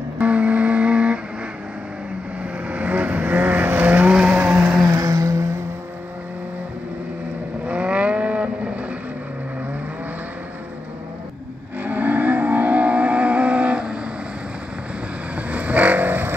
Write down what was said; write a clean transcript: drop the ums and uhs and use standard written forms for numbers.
(no speech)